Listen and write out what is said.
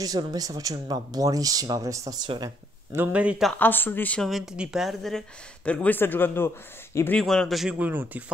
Secondo me sta facendo una buonissima prestazione. Non merita assolutissimamente di perdere per come sta giocando i primi 45 minuti.